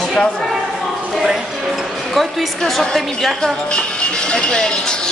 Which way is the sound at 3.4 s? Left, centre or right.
Left.